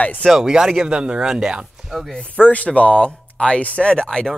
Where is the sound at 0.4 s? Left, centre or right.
Right.